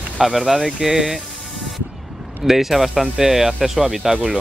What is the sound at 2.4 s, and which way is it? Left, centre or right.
Speech, centre.